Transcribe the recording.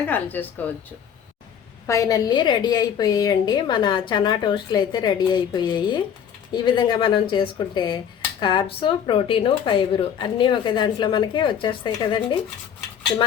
కాల్చేసుకోవచ్చు. Finally ready అయిపోయాయండి మన చనా టోస్ట్లు అయితే రెడీ అయిపోయాయి. ఈ విధంగా మనం చేసుకుంటే carbs, protein, fibre అన్నీ ఒకే దాంట్లో మనకి వచ్చేస్తాయి కదండి.